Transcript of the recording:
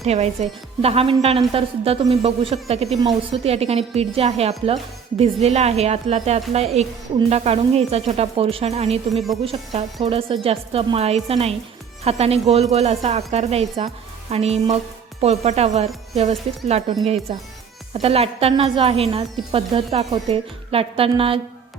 ठेवायचं आहे. 10 मिनिटानंतर सुद्धा तुम्ही बघू शकता की ती मौसूत या ठिकाणी पीठ जे आहे आपलं भिजलेलं आहे. आतला त्यातला एक उंडा काढून घ्यायचा, छोटा पोर्शन, आणि तुम्ही बघू शकता थोडंसं जास्त मळायचं नाही, हाताने गोल गोल असा आकार द्यायचा आणि मग पोळपाटावर व्यवस्थित लाटून घ्यायचा. आता लाटताना जो आहे ना ती पद्धत दाखवते. लाटताना.